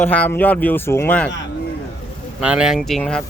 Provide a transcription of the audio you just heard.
ทำยอดวิวสูงมาก มาแรงจริงนะครับ